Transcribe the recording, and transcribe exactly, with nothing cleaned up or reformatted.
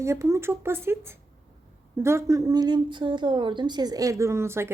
Yapımı çok basit. dört milim tığla ördüm. Siz el durumunuza göre.